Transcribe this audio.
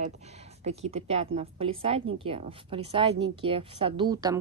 Какие-то пятна в палисаднике, в саду, там.